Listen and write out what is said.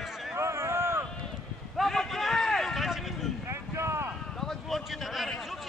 Dawaj, Bądźcie tam, zróbcie.